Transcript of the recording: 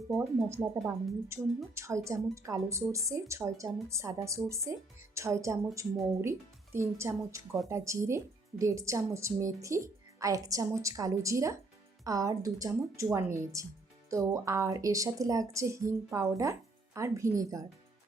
এরপর মশলাটা বানানোর জন্য 6 চামচ কালো সর্ষে, 6 চামচ সাদা সর্ষে, 6 চামচ মৌরি, 3 চামচ গোটা জিরে, 1.5 চামচ মেথি, আর 1 চামচ কালো জিরা আর 2 চামচ জোয়ান নিয়েছি। তো আর এর সাথে লাগছে হিং পাউডার আর ভিনেগার।